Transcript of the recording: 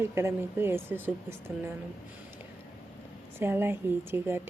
ఇక్కడ మీకు వేసి చూపిస్తున్నాను. చాలా ఈజీగా.